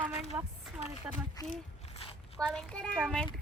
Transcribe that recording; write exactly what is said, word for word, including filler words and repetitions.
Comment बॉक्समध्ये तर नक्की कमेंट करा. कमेंट.